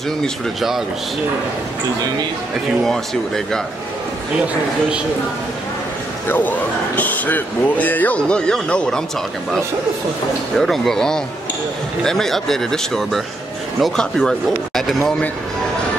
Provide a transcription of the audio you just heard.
Zumiez for the joggers. Yeah. The Zumiez? If you want to see what they got. They got some good shit. Yo, shit, boy. Yeah, yo, look, yo know what I'm talking about. Shut the fuck up. Yo don't belong. They may updated this store, bro. No copyright. Whoa. At the moment,